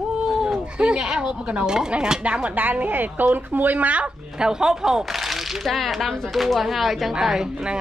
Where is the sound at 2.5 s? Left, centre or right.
Right.